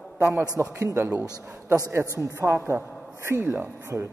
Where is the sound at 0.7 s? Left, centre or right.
Right.